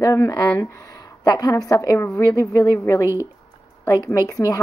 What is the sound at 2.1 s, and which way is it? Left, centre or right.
Speech, left.